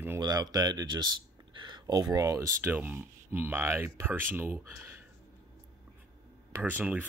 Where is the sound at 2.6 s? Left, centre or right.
Right.